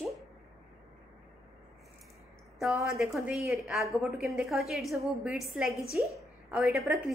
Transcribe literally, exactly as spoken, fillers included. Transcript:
ତ ଦେଖନ୍ତୁ, ଏଇ ଆଗ ପଟୁ କେମିତି ଦେଖାଯାଉଛି। ଏଇଠି ସବୁ ବିଡ୍ସ ଲାଗିଛି ଆଉ ଏଇଟା ପୁରା।